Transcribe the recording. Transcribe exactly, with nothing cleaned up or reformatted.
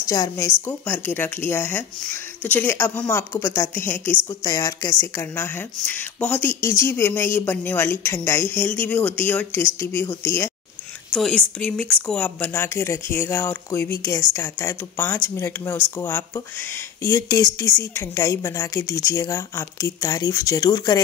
Jar में इसको भर के रख लिया है। तो चलिए अब हम आपको बताते हैं कि इसको तैयार कैसे करना है। बहुत ही इजी वे में ये बनने वाली ठंडाई हेल्दी भी होती है और टेस्टी भी होती है। तो इस प्रीमिक्स को आप बना के रखिएगा और कोई भी गेस्ट आता है तो पाँच मिनट में उसको आप ये टेस्टी सी ठंडाई बना के दीजिएगा, आपकी तारीफ़ ज़रूर करेगा।